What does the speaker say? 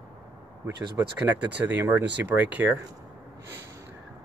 which is what's connected to the emergency brake here.